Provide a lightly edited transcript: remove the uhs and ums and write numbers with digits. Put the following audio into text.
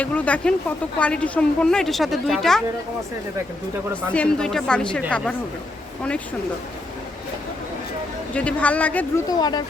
এগুলো দেখেন কত কোয়ালিটি সম্পন্ন। এটার সাথে দুইটা এরকম আছে, যে দেখেন দুইটা করে সেম দুইটা বালিশের কাভার হবে, অনেক সুন্দর। যদি ভাল লাগে দ্রুত অর্ডার।